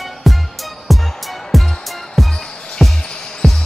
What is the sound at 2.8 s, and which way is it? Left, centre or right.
Basketball bounce, centre.